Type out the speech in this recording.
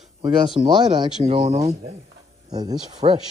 We got some light action going on. That is fresh.